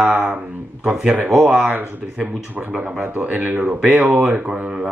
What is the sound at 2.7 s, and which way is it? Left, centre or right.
Speech, right.